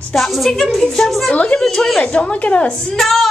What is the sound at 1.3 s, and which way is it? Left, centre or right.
A woman's voice, centre.